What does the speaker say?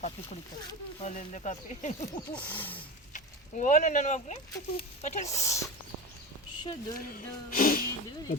Coffee ಕುಡಿತಾರೆ ಅಲ್ಲಿಂದ coffee. ಓ, ನನ್ನ ಮಗನೇ.